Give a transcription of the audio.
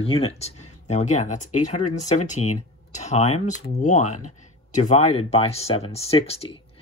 Unit. Now again, that's 817 times 1 divided by 760.